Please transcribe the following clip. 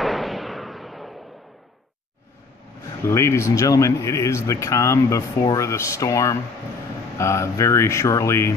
Ladies and gentlemen, it is the calm before the storm. Very shortly,